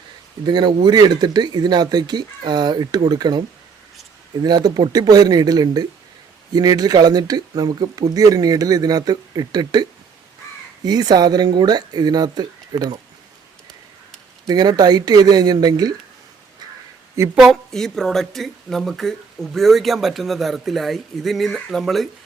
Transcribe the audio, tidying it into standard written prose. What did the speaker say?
ഇതിങ്ങനെ ഊരിയെടുത്തിട്ട് ഇതിനകത്തേക്ക് ഇട്ട് കൊടുക്കണം. ഇതിനകത്ത് പൊട്ടിപ്പോയൊരു നീഡിലുണ്ട്. ഈ നീഡിൽ കളഞ്ഞിട്ട് നമുക്ക് പുതിയൊരു നീഡിൽ ഇതിനകത്ത് ഇട്ടിട്ട് ഈ സാധനം കൂടെ ഇതിനകത്ത് ഇടണം. ഇതിങ്ങനെ ടൈറ്റ് ചെയ്ത് കഴിഞ്ഞിട്ടുണ്ടെങ്കിൽ ഇപ്പം ഈ പ്രോഡക്റ്റ് നമുക്ക് ഉപയോഗിക്കാൻ പറ്റുന്ന തരത്തിലായി. ഇതിനി നമ്മൾ